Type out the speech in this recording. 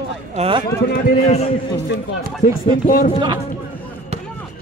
Ah? Score po natin is 16-4.